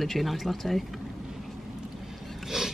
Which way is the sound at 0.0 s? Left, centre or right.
Centre.